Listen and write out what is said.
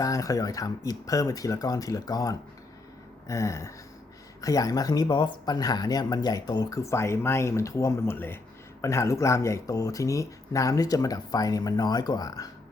ร้างทยอยทำอิฐเพิ่มมาทีละก้อนทีละก้อน ขยายมาทางนี้บอกว่าปัญหาเนี่ยมันใหญ่โตคือไฟไหม้มันท่วมไปหมดเลย ปัญหาลุกลามใหญ่โตทีนี้น้ำที่จะมาดับไฟเนี่ยมันน้อยกว่า